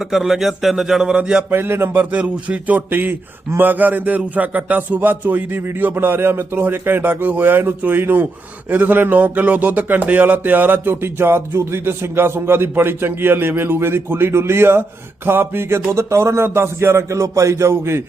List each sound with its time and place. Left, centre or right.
0.0 s speech: centre
1.5 s music: right
2.0 s a man's voice: right
4.2 s music: right